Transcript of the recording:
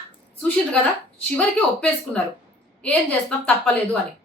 చూసిండ్రు కదా, చివరికి ఒప్పేసుకున్నారు, ఏం చేస్తాం తప్పలేదు అని.